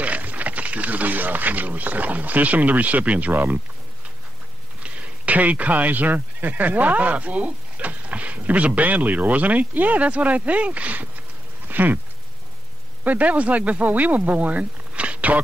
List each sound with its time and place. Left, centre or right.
0.0 s speech: right
4.8 s speech: right
11.6 s a sound: right
13.0 s speech: right